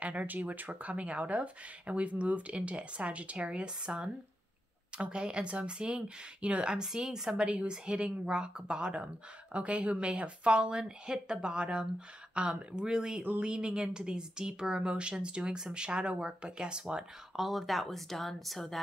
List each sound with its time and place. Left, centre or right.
0.0 s speech: right
17.4 s speech: centre